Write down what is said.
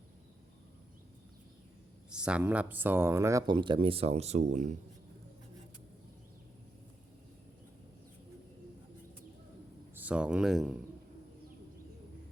สำหรับ2นะครับผมจะมี 20 21